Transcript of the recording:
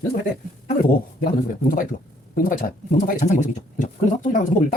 연습을 할 때 한글을 보고 내가 한번 연습을 해요. 그리고 음성 파일 불러. 그리고 음성 파일 찾아요. 음성 파일에 잔상이 머릿속에 있죠. 그죠? 그래서 소리 나면서 문법을.